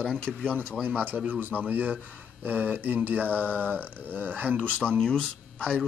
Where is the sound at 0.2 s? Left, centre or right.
Centre.